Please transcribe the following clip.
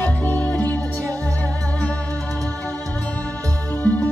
그림자.